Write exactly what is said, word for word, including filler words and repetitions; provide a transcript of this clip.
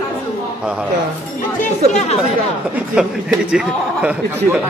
好了好了。对啊，不是不是不是一斤，一斤，一斤。